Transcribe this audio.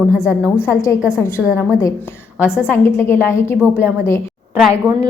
2009 सालच्या एका संशोधनामध्ये असं सांगितलं गेलं आहे की भोपळ्यामध्ये ट्रायगोन.